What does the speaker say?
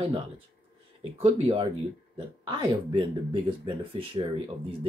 Knowledge. It could be argued that I have been the biggest beneficiary of these.